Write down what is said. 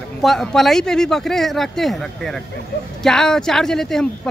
पलाई पे भी बकरे रखते हैं? रखते हैं। क्या चार्ज लेते हैं हम?